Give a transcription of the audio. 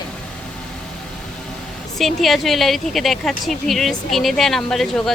Cynthia jewellery থেকে দেখাচ্ছি, ভিডিওর স্ক্রিনে দেওয়া নাম্বারে যোগাযোগ।